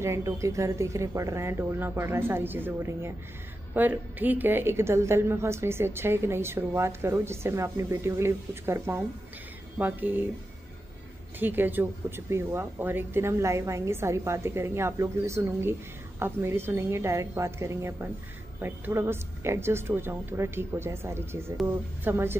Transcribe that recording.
रेंटों के घर देखने पड़ रहे हैं, डोलना पड़ रहा है, सारी चीज़ें हो रही हैं। पर ठीक है, एक दलदल में फंसने से अच्छा है एक नई शुरुआत करो, जिससे मैं अपनी बेटियों के लिए कुछ कर पाऊँ। बाकी ठीक है जो कुछ भी हुआ, और एक दिन हम लाइव आएंगे, सारी बातें करेंगे, आप लोग की भी सुनूंगी, आप मेरी सुनेंगे, डायरेक्ट बात करेंगे अपन। बट थोड़ा बस एडजस्ट हो जाऊँ, थोड़ा ठीक हो जाए सारी चीज़ें, तो समझ।